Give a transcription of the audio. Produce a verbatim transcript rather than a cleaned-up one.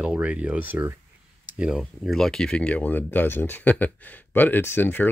Radios are, you know, you're lucky if you can get one that doesn't. But it's in fairly